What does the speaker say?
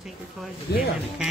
Tinker Toys that came in a can.